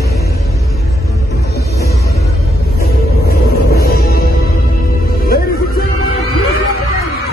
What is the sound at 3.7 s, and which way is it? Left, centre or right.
Music, left.